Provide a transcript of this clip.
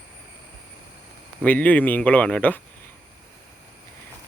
വലിയൊരു മീൻകുളമാണ് കേട്ടോ.